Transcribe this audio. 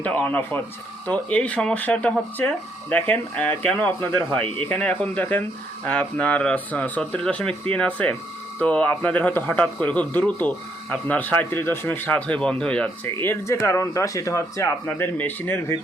On of হচ্ছে। তো এই সমস্যাটা হচ্ছে দেখেন কেন আপনাদের হয়। এখানে এখন দেখেন আপনার 36.3 আছে, তো আপনাদের হয়তো হঠাৎ করে খুব দ্রুত আপনার 37.7 হয়ে বন্ধ হয়ে যাচ্ছে। এর যে কারণটা সেটা হচ্ছে আপনাদের মেশিনের।